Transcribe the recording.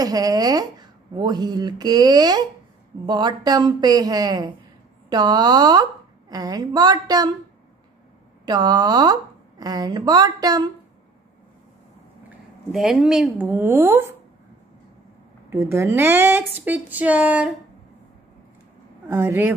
है वो हिल के बॉटम पे है। Top and bottom, top and bottom. Then we move to the next picture. अरे।